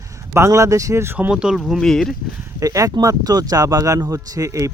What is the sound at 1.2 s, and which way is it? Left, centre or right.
Speech, right.